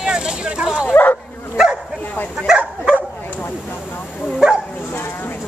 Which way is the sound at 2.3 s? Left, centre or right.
Centre.